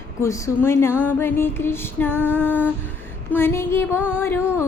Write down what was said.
ಕುಸುಮನಾಭನೆ ಕೃಷ್ಣ ಮನೆಗೆ ಬಾರೋ.